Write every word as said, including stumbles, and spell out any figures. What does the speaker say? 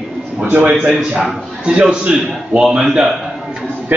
我就会增强，这就是我们的。